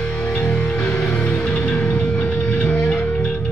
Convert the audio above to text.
(no speech)